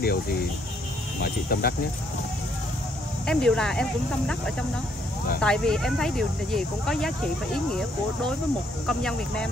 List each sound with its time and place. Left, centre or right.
0.0 s speech: left
3.3 s speech: centre
5.4 s speech: centre